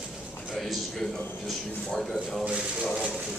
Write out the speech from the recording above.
He's as good enough, just you mark that down there, I don't know.